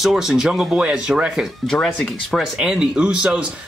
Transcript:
and Jungle Boy as Jurassic Express and the Usos.